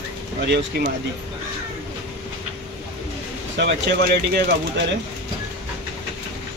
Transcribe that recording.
और ये उसकी मादी। सब अच्छे क्वालिटी के कबूतर है।